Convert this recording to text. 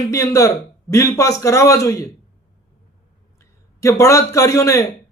ની અંદર bill pass કરાવવા જોઈએ કે બળાત્કારીઓને.